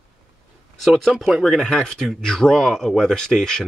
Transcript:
So at some point we're going to have to draw a weather station.